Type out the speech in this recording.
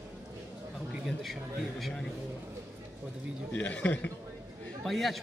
I hope you get the shine here, the shiny for the video. Yeah. But yeah.